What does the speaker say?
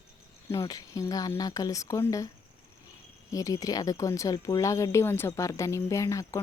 ನೋಡಿರಿ, ಹಿಂಗೆ ಅನ್ನ ಕಲಸ್ಕೊಂಡು ಈ ರೀತಿ ಅದಕ್ಕೊಂದು ಸ್ವಲ್ಪ ಉಳ್ಳಾಗಡ್ಡಿ, ಒಂದು ಸ್ವಲ್ಪ ಅರ್ಧ ನಿಂಬೆಹಣ್ಣು ಹಾಕ್ಕೊಂಡು.